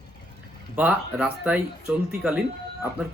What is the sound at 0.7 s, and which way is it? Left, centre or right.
Speech, centre.